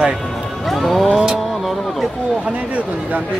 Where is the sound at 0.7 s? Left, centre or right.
Centre.